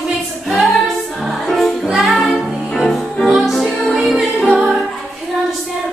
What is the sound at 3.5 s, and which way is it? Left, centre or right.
Music, centre.